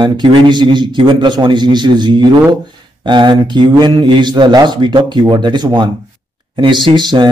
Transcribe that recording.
And Qn plus 1 is initially 0, and Qn is the last bit of QR, that is 1. And S is